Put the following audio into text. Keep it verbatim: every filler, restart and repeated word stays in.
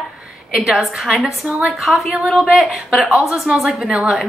It does kind of smell like coffee a little bit, but it also smells like vanilla and